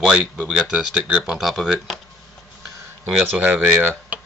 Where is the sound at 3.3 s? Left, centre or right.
Centre.